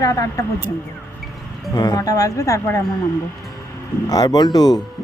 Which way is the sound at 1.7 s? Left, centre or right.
Left.